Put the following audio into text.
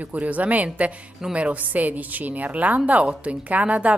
Più curiosamente, numero 16 in Irlanda, 8 in Canada,